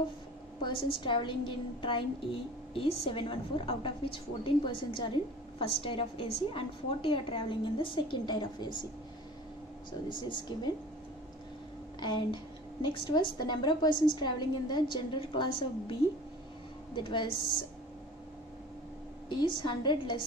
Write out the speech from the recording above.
Of persons traveling in train E is 714, out of which 14 persons are in first tier of AC and 40 are traveling in the second tier of AC. So this is given. And next was the number of persons traveling in the general class of B, that was is 100 less.